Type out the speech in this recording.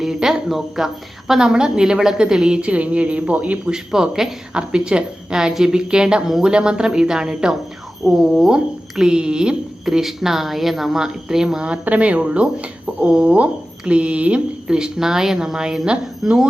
വേണ്ടിയിട്ട് നോക്കുക. അപ്പോൾ നമ്മൾ നിലവിളക്ക് തെളിയിച്ച് കഴിഞ്ഞ് കഴിയുമ്പോൾ ഈ പുഷ്പമൊക്കെ അർപ്പിച്ച് ജപിക്കേണ്ട മൂലമന്ത്രം ഇതാണ് കേട്ടോ. ഓം ക്ലീം കൃഷ്ണായ നമ. ഇത്രയും മാത്രമേ ഉള്ളൂ. ഓം ക്ലീം കൃഷ്ണായ നമ എന്ന്.